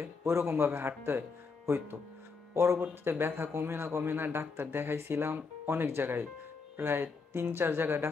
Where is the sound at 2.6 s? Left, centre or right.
Right.